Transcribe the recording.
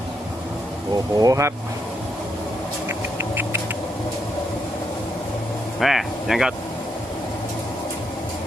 โอ้โหครับ แม่ยังกับ